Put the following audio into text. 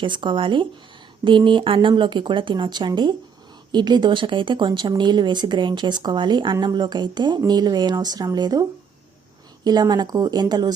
చేసుకోవాలి. దీన్ని అన్నంలోకి కూడా తినొచ్చండి. ఇడ్లీ దోశకైతే కొంచెం నీళ్లు వేసి గ్రైండ్ చేసుకోవాలి. అన్నంలోకి అయితే నీళ్లు వేయనవసరం లేదు. ఇలా మనకు ఎంత లూజ్